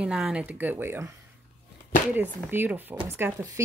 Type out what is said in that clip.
At the Goodwill. It is beautiful. It's got the feet.